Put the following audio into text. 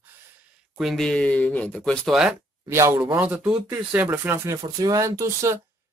Quindi niente, questo è. Vi auguro buonanotte a tutti, sempre fino alla fine Forza Juventus.